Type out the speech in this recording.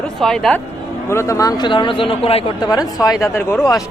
6 দাঁত, মূলত মাংস ধরানোর জন্য ক্রয় করতে পারেন। 6 দাঁতের গরু।